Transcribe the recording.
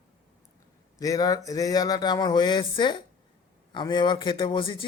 রেজালাটা আমার হয়ে এসছে, আমি এবার খেতে বসেছি।